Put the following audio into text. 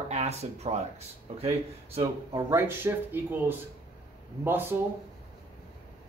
Acid products, okay? So a right shift equals muscle.